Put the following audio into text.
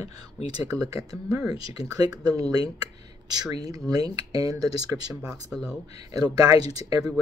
When you take a look at the merch, you can click the link tree link in the description box below. It'll guide you to everywhere.